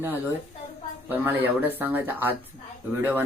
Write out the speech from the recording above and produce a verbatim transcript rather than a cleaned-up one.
आलोय, पण मला एवढंच सांगायचं, आज व्हिडिओ.